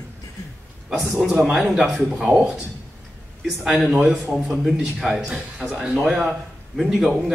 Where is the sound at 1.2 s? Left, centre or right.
Centre.